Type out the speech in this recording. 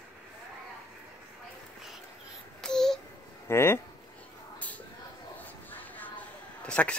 Eh? Sakit.